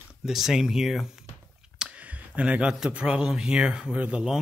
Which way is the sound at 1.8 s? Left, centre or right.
Right.